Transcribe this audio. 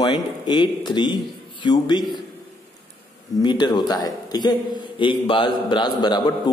2.83 cubic metre होता है। ठीक है, एक ब्रास बराबर